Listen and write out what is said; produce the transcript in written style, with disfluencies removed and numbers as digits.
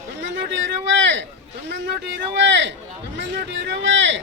920, 920, 920.